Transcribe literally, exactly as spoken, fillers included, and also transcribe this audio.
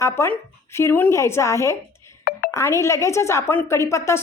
आपण फिरवून घ्यायचं आहे आणि लगेचच आपण कढीपत्ता.